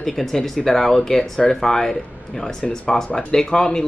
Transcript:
The contingency that I will get certified, you know, as soon as possible. They called me.